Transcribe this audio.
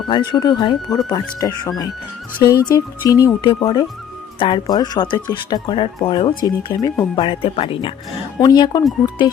সকাল শুরু হয় ভোর 5টার সময়। সেই যে চিনি উঠে পড়ে, তারপর শত চেষ্টা করার পরেও চিনিকে আমি ঘুম পাড়াতে পারি না। উনি এখন ঘুরতে।